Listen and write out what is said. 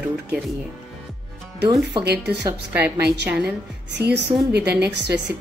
ज़रूर करिए। Don't forget to subscribe my channel. See you soon with the next recipe.